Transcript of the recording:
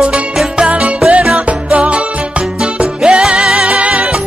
Que están penando.